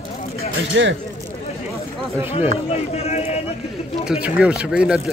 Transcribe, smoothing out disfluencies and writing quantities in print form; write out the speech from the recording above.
20 20 370.